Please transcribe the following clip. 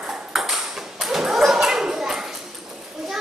这样子啊。